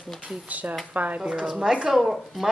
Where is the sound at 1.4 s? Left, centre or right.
Right.